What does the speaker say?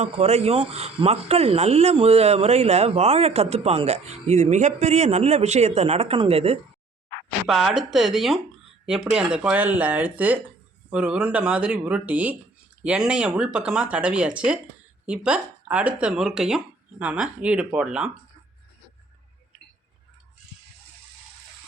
குறையும். மக்கள் நல்ல முறையில் வாழ கற்றுப்பாங்க. இது மிகப்பெரிய நல்ல விஷயத்தை நடக்கணுங்க இது. இப்போ அடுத்த இதையும் எப்படி அந்த குழலில் அழுத்து ஒரு உருண்டை மாதிரி உருட்டி எண்ணெயை உள்பக்கமாக தடவியாச்சு. இப்போ அடுத்த முறுக்கையும் நாம் ஈடு போடலாம்.